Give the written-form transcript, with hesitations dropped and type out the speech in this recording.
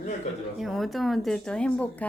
예, 모두 모두 또 행복한.